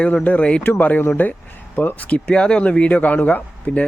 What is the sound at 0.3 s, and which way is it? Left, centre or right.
Speech, centre.